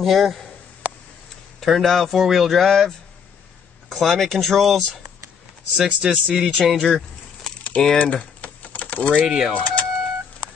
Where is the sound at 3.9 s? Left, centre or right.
Centre.